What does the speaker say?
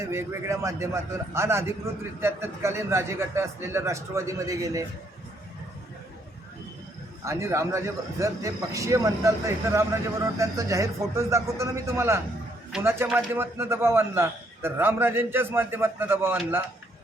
वेगवेगळ्या माध्यमातून अनधिकृतरित्या तत्कालीन राजेगट असलेल्या राष्ट्रवादीमध्ये गेले. आणि रामराजे जर ते पक्षीय म्हणताल तर इथं रामराजेबरोबर त्यांचा जाहीर फोटोज दाखवतो ना मी तुम्हाला. कोणाच्या माध्यमातून दबाव आणला तर रामराजेंच्याच माध्यमातून दबाव आणला.